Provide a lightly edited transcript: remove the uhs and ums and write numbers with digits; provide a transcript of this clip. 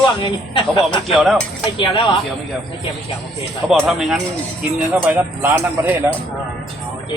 วงอย่างเงี้ย เขาบอกไม่เกี่ยวแล้ว ไม่เกี่ยวแล้วเหรอ เกี่ยวไม่เกี่ยว ไม่เกี่ยวไม่เกี่ยวโอเค เขาบอกถ้าไม่งั้นกินเงินเข้าไปก็ล้านทั้งประเทศแล้ว อ๋อโอเค